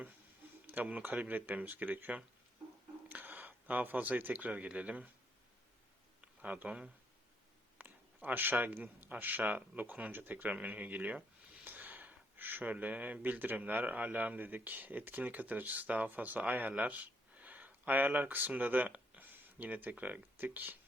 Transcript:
Ya bunu kalibre etmemiz gerekiyor. Daha fazlayı tekrar gelelim. Pardon. Aşağı gidin. Aşağı dokununca tekrar menüye geliyor. Şöyle bildirimler, alarm dedik. Etkinlik hatırlatıcısı, daha fazla ayarlar. Ayarlar kısmında da yine tekrar gittik.